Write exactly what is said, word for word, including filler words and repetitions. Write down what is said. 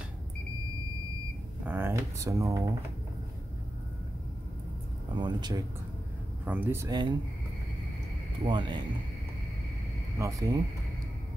Alright, so now I'm gonna check from this end to one end. Nothing.